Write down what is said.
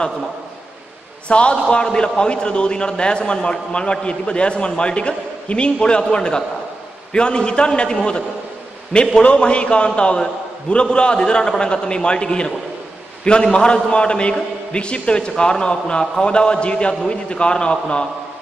මහරජතුමා සාදුකාර දීලා පවිත්‍ර දෝදිනට දෑසමන් මල් වට්ටියේ තිබ්බ දෑසමන් මල් ටික හිමින් පොළවේ අතුරන්න ගත්තා. පින්වත්නි, හිතන්නේ නැති මොහොතක මේ පොළොව මහී කාන්තාව බුර බුරා දෙදරන්න පටන් ගත්ත මේ මල් ටික ඉහිනකොට. පින්වත්නි, මහරජතුමාට මේක වික්ෂිප්ත වෙච්ච කාරණාවක් වුණා. කවදාවත් ජීවිතයක් නොවිඳිච්ච කාරණාවක් වුණා.